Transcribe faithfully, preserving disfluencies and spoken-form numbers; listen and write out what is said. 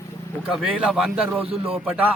ఒకవేళ వంద రోజుల లోపట.